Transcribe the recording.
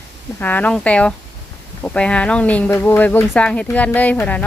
หาน้องแตว บ่ไปหาน้องนิงไปบูไปเบิ่งสร้างเฮ็ดเทือนเลยเพิ่นน่ะเนาะ.